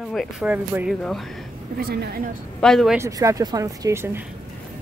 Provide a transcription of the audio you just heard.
Wait for everybody to go. Because I know. By the way, subscribe to Fun with Jason.